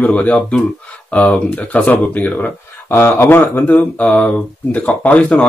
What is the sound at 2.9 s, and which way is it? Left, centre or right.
Speech, left.